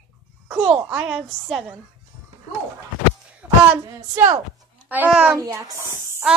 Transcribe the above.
Cool, I have 7. Cool. I have 1 EX.